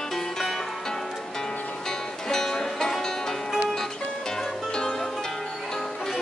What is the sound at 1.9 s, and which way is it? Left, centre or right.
Music, centre.